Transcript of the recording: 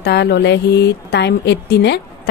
Ta lole hi time 18-e.